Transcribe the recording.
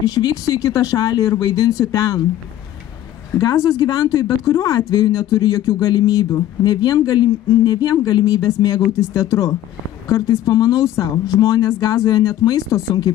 Išvyksiu į kitą šalį ir vaidinsiu ten. Gazos gyventojai bet kuriuo atveju neturi jokių galimybių, ne vien galimybės mėgautis teatru. Kartais pamanau sau, žmonės Gazoje net maisto sunkiai.